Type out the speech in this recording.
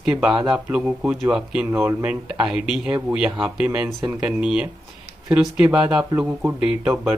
उसके बाद आप लोगों को जो आपकी इनरोलमेंट आईडी है वो यहाँ पे मेंशन करनी है। फिर उसके बाद आप लोगों को date of birth.